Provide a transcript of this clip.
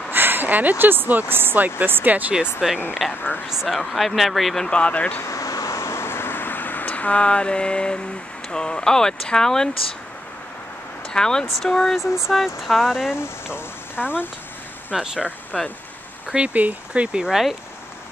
And it just looks like the sketchiest thing ever, so I've never even bothered. Tarento. Oh, a talent store is inside? Tarento. Talent? I'm not sure, but creepy, creepy, right?